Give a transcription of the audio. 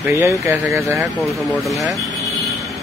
भैया ये कैसे कैसे है, कौन सा मॉडल है?